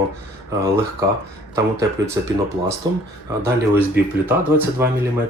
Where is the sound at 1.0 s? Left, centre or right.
Centre.